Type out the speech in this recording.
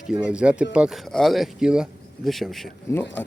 Хотіла взяти пак, але хотіла дешевше. Ну, а